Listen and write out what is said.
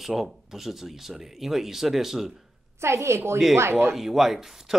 时候不是指以色列，因为以色列是在列国以外。列国以外特。